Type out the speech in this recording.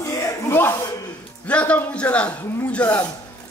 Nossa! Já tá muito gelado, muito gelado.